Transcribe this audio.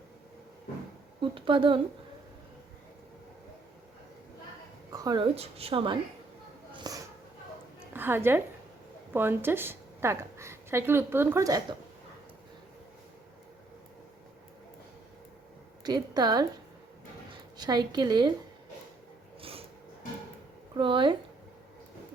উৎপাদন খরচ সমান 1050 টাকা। সাইকেলের উৎপাদন খরচ এত। ক্রেতার সাইকেলের ক্রয়।